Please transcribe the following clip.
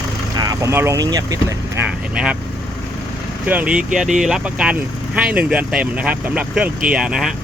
ผมเอาลงนี่เงียบปิดเลยเห็นไหมครับ เครื่องดีเกียร์ดีรับประกันให้ 1 เดือนเต็มนะครับสำหรับเครื่องเกียร์นะฮะ